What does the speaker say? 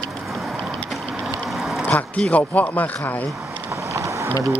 ผักที่เขาเพาะมาขาย มาดู